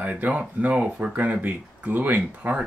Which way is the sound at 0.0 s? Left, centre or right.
Right.